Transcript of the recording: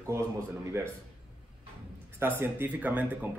Cosmos, del universo. Está científicamente comprobado.